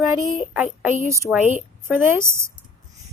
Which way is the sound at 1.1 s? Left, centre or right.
Centre.